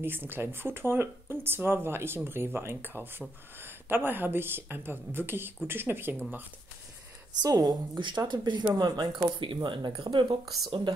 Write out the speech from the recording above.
Nächsten kleinen Food Haul, und zwar war ich im Rewe einkaufen. Dabei habe ich ein paar wirklich gute Schnäppchen gemacht. So, gestartet bin ich bei meinem Einkauf wie immer in der Grabbelbox und da